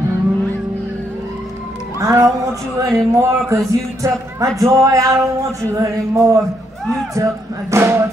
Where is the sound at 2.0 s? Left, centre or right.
Right.